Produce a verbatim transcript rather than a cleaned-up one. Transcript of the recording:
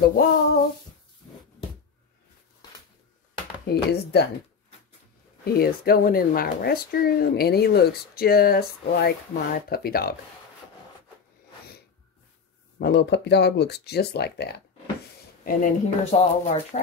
The wall. He is done. He is going in my restroom, and he looks just like my puppy dog. My little puppy dog looks just like that. And then here's all of our trash.